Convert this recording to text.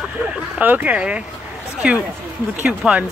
Okay. It's cute. The cute puns.